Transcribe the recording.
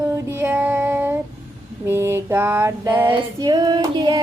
Dear. May God bless you, dear.